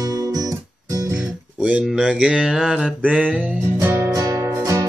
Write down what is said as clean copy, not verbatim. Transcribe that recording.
When I get out of bed.